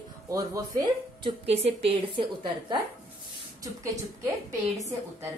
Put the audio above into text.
और वो फिर चुपके से पेड़ से उतरकर, चुपके चुपके पेड़ से उतर।